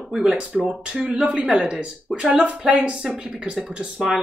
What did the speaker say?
We will explore two lovely melodies, which I love playing simply because they put a smile